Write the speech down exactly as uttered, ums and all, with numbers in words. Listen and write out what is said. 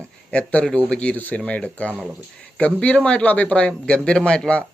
എത്ര രൂപയ്ക്ക് ഈ ഒരു സിനിമ എടുക്കുക എന്നുള്ളത്. ഗംഭീരമായിട്ടുള്ള അഭിപ്രായം, ഗംഭീരമായിട്ടുള്ള.